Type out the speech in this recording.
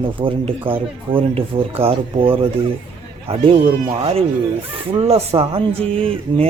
இந்த 4x4 car போகிறது அப்படியே ஒரு மாதிரி ஃபுல்லாக சாஞ்சி.